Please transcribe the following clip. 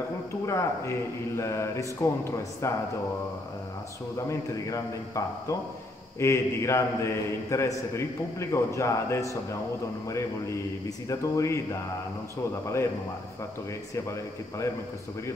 Cultura e il riscontro è stato assolutamente di grande impatto e di grande interesse per il pubblico. Già adesso abbiamo avuto innumerevoli visitatori non solo da Palermo, ma il fatto che Palermo in questo periodo